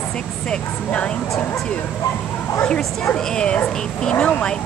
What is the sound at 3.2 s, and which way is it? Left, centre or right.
Speech, centre.